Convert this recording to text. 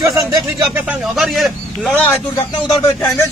Situation देख लीजिए आपके सामने। अगर ये लड़ा है दुर्घटना उधर पे डैमेज।